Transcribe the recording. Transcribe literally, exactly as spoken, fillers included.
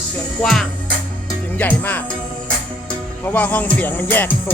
เสียงกว้าง เสียงใหญ่มาก เพราะว่าห้องเสียงมันแยกโซ